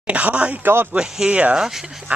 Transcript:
Hi God, we're here.